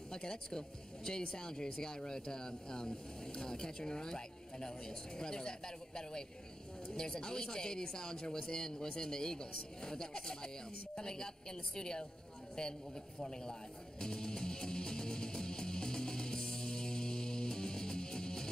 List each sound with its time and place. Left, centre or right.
0.1 s speech: centre
13.2 s music: centre